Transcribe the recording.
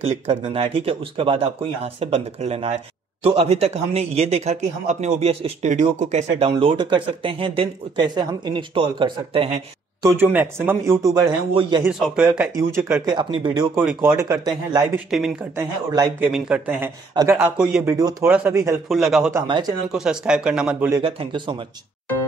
Click कर देना है, ठीक है। उसके बाद आपको यहाँ से बंद कर लेना है। तो अभी तक हमने ये देखा कि हम अपने OBS studio को कैसे डाउनलोड कर सकते हैं, then कैसे हम इंस्टॉल कर सकते हैं। तो जो मैक्सिमम यूट्यूबर हैं वो यही सॉफ्टवेयर का यूज करके अपनी वीडियो को रिकॉर्ड करते हैं, लाइव स्ट्रीमिंग करते हैं और लाइव गेमिंग करते हैं। अगर आपको ये वीडियो थोड़ा सा भी हेल्पफुल लगा हो तो हमारे चैनल को सब्सक्राइब करना मत भूलिएगा। Thank you so much.